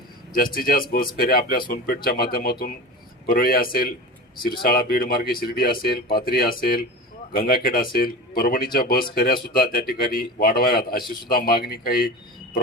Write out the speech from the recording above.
जास्तीत जास्त बस फेऱ्या आपल्या सोनपेठच्या माध्यमातून परळी असेल, सिरसाळा बीड मार्गे शिर्डी असेल, पाथरी असेल, गंगाखेड असेल, परभणीच्या बस फेऱ्यासुद्धा त्या ठिकाणी वाढवाव्यात अशी सुद्धा मागणी काही.